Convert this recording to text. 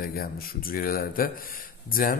Gəlmiş hüceyrələrdə cəmi.